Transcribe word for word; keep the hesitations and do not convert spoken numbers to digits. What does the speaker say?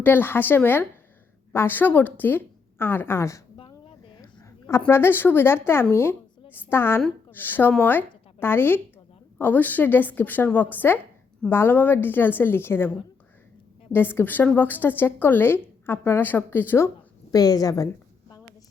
Hotel হাসেমের পার্শ্ববর্তী আর আর। আপনাদের সুবিধার্থে আমি স্থান, সময়, তারিখ অবশ্যই ডেসক্রিপশন বক্সে ভালোভাবে ডিটেলসে লিখে দেব। ডেসক্রিপশন বক্সটা চেক করলেই আপনারা সব কিছু পেয়ে যাবেন।